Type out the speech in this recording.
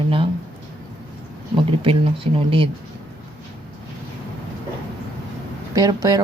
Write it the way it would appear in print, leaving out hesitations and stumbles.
Ng mag-repel ng sinulid. Pero